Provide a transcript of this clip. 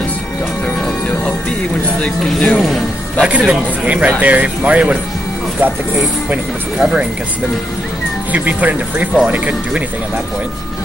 Down throw, up tilt, up B, which they can do. That could have been the game right there if Mario would have got the cape when he was recovering, because then he would be put into free fall and he couldn't do anything at that point.